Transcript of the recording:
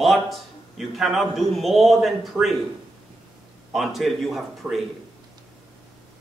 But you cannot do more than pray until you have prayed.